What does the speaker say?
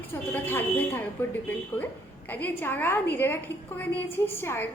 যতটা থাকবে তার উপর ডিপেন্ড করে। কাজে যারা নিজেরা ঠিক করে নিয়েছিস যে।